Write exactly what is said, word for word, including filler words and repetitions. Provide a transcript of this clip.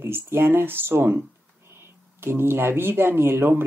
Cristiana son que ni la vida ni el hombre.